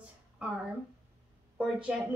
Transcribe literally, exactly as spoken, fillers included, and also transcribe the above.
Arm or gently.